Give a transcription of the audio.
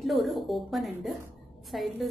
ഒരു ഓപ്പൺ ഉണ്ട്, സൈഡിൽ.